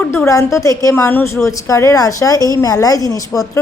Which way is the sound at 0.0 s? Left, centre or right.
Centre.